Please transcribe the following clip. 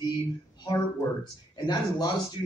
Heartworks. And that is a lot of students.